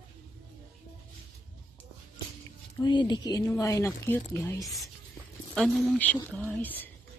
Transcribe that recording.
Uy, DKNY na cute, guys. Ano lang siya, guys.